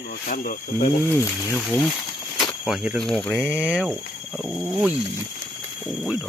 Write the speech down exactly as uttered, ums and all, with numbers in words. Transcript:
ดอกสามดอก นี่ครับผม พอเห็ดระโงกแล้วโอ้ย โอ้ยดอก